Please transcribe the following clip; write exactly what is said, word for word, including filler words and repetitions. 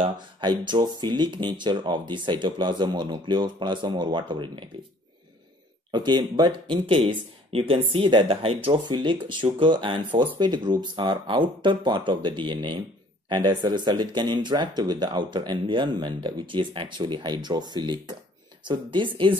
Hydrophilic nature of the cytoplasm or nucleoplasm or whatever it may be. Okay, but in case you can see that the hydrophilic sugar and phosphate groups are outer part of the D N A, and as a result it can interact with the outer environment, which is actually hydrophilic. So this is